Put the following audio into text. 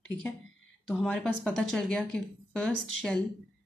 ठीक है, तो हमारे पास पता चल गया कि फर्स्ट शेल।